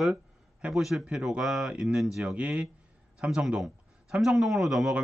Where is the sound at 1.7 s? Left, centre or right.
Centre.